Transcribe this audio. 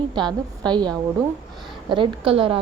ನೀಟಾದ್ fry ಆವೊಡು. Red colour.